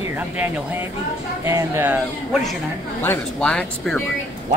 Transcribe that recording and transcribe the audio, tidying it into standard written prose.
Here, I'm Daniel Handy, and what is your name? My name is Wyatt Spearman.